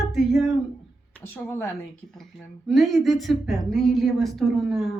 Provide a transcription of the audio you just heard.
Я А що в Олени, які проблеми? В неї ДЦП, в неї ліва сторона.